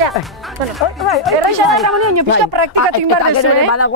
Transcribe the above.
Bueno, bai, erraxa da, Ramoni, baina pixka praktikatu egin behar duzu, Eta gero ere eh? badago.